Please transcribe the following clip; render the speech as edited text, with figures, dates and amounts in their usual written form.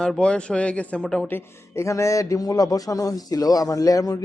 বয়স হয়ে গেছে মোটামুটি। এখানে ডিমগুলা বসানো হয়েছিল আমার লেয়ার মুরগি।